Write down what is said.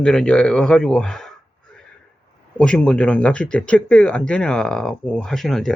분들은 이제 와가지고 오신 분들은 낚싯대 택배가 안 되냐고 하시는데.